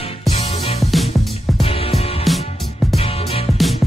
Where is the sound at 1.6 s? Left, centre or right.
Centre.